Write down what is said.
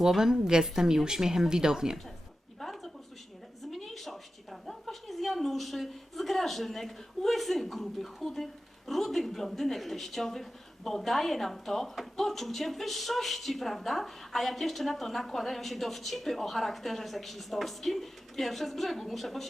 Słowem, gestem i uśmiechem widownię. I bardzo po prostu śmiele, z mniejszości, prawda? Właśnie z Januszy, z Grażynek, łysych, grubych, chudych, rudych blondynek teściowych, bo daje nam to poczucie wyższości, prawda? A jak jeszcze na to nakładają się dowcipy o charakterze seksistowskim, pierwsze z brzegu muszę, bo się